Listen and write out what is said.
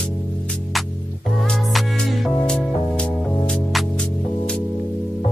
(no speech)